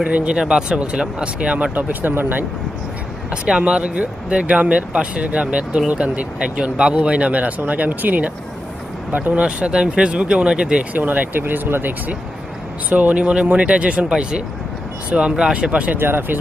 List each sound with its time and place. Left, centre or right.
0.0 s speech: right
1.7 s speech: right
3.4 s speech: centre
9.4 s speech: right
10.9 s speech: right
16.0 s speech: right